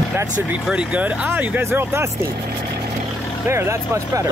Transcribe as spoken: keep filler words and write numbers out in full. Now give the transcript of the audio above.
That should be pretty good. Ah, you guys are all dusty. There, that's much better.